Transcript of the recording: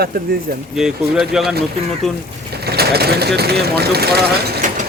দিতে চান? যে কবিরাজ বাগান নতুন নতুন অ্যাডভেঞ্চার নিয়ে মণ্ডপ করা হয়।